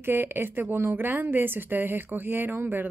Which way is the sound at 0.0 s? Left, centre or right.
Right.